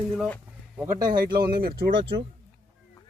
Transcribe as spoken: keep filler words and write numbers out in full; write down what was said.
ఇందులో ఒకటే హైట్లో ఉంది, మీరు చూడొచ్చు.